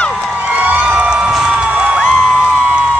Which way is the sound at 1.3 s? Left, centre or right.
Centre.